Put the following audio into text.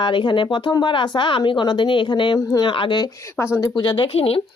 আর এখানে প্রথমবার আসা, আমি কোনোদিনই এখানে আগে বাসন্তী পূজা দেখিনি।